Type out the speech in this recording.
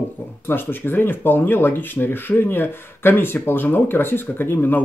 С нашей точки зрения, вполне логичное решение Комиссии по лженауке Российской Академии Наук.